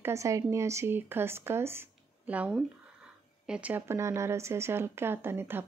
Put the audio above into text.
एका साईडने अशी खसखस लावून याचे आपण अनारसे असे हलक्या हाताने थाप.